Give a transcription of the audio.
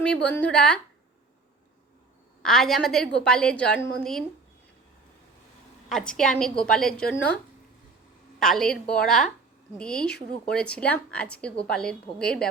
বন্ধুরা, আজ আমাদের গোপালের জন্মদিন। আজকে আমি গোপালের জন্য তালের বড়া দিয়েই শুরু করেছিলাম আজকে গোপালের ভোগের।